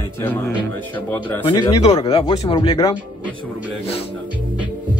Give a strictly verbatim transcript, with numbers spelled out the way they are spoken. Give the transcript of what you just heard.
Тема, mm-hmm. Вообще бодрая. Ну, не, недорого, да? восемь рублей грамм? восемь рублей грамм, да.